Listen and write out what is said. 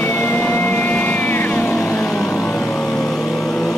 (no speech)